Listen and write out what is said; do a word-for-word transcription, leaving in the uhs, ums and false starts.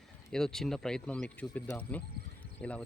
ఏదో చిన్న ప్రయత్నం మీకు చూపిద్దామని ఇలా.